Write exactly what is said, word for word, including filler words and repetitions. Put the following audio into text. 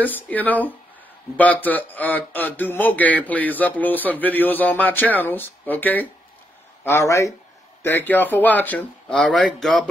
You know, about to uh, uh, do more gameplays, upload some videos on my channels, okay? All right. Thank y'all for watching. All right. God bless.